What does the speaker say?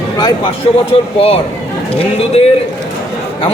প্রায় 500 বছর পর হিন্দুদের।